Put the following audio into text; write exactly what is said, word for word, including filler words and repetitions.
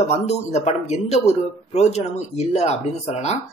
வந்தும் இந்த படம் எந்த ஒரு பிரயோஜனமும் இல்லை அப்படின்னு சொல்லலாம்.